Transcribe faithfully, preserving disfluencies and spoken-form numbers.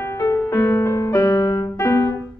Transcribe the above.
(no speech)